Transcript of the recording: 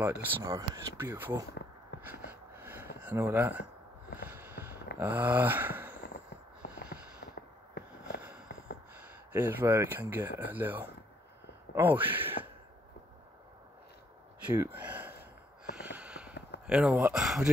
Like the snow, it's beautiful and all that. Here's where it can get a little, oh shoot. You know what?